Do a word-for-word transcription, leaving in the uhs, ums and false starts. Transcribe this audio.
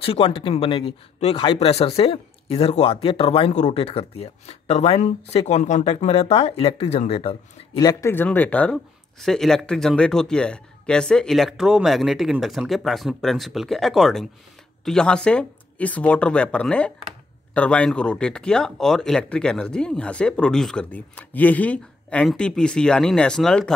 अच्छी क्वांटिटी में बनेगी, तो एक हाई प्रेशर से इधर को आती है, टरबाइन को रोटेट करती है। टरबाइन से कौन कॉन्टैक्ट में रहता है? Electric generator. Electric generator से इलेक्ट्रिक जनरेट होती है। कैसे? इलेक्ट्रोमैग्नेटिक इंडक्शन के प्रिंसिपल के अकॉर्डिंग। तो यहाँ से इस वाटर वेपर ने टरबाइन को रोटेट किया और इलेक्ट्रिक एनर्जी यहाँ से प्रोड्यूस कर दी। यही N T P C यानी नेशनल।